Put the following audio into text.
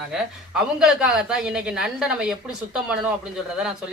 அவங்களுக்காகத்தான் இன்னைக்கு நண்டை நம்ம எப்படி சுத்தம் பண்ணணும் அப்படின்னு சொல்றதை நான் சொல்லி.